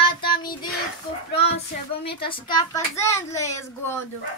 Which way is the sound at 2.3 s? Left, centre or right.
Centre.